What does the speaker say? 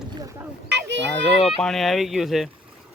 હા, જો પાણી આવી ગયું છે.